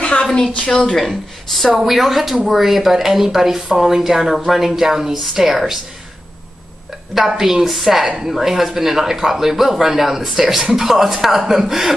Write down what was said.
Have any children, so we don't have to worry about anybody falling down or running down these stairs. That being said, my husband and I probably will run down the stairs and fall down them.